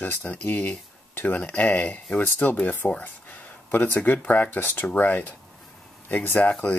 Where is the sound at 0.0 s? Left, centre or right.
Left.